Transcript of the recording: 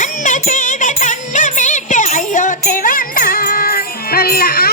அன்னை சீதை தன்னை மீட்டு அயோத்தி வந்தான். நல்ல.